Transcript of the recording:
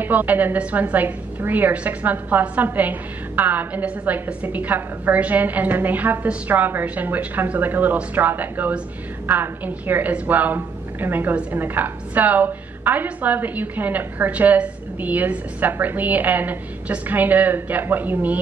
And then this one's like 3 or 6 month plus something. And this is like the sippy cup version. And then they have the straw version, which comes with like a little straw that goes in here as well, and then goes in the cup. So I just love that you can purchase these separately and just kind of get what you need.